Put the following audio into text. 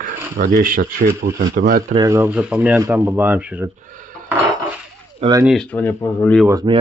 23,5 cm, jak dobrze pamiętam, bo bałem się, że lenistwo nie pozwoliło zmierzyć.